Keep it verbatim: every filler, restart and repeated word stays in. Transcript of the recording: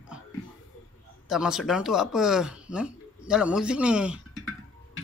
Tak masuk dalam tu apa? Hmm? Dalam muzik ni.